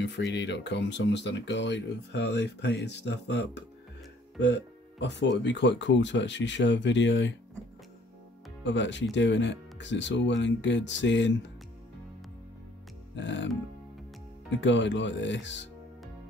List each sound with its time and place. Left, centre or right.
0.0 s speech: left
8.6 s speech: left
13.1 s speech: left
14.5 s speech: left